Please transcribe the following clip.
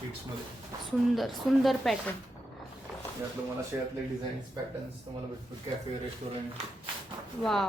मध्ये. सुंदर सुंदर पॅटर्न. यातलं मला यातले डिझाईन्स, पॅटर्न्स तुम्हाला भेटतो, कॅफे, रेस्टॉरंट. वा.